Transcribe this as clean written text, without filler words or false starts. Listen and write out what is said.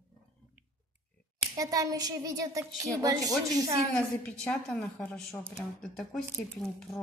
Я там еще видел такие большие Очень, очень сильно запечатано хорошо, прям до такой степени.